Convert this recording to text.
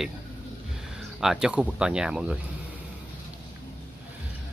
Cho khu vực tòa nhà mọi người.